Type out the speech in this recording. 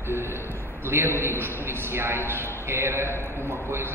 Ler livros policiais era uma coisa.